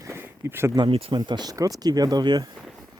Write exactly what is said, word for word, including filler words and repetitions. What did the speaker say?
I przed nami cmentarz szkocki w Jadowie.